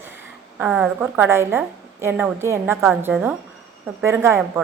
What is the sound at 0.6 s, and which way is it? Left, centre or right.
A woman's voice, centre.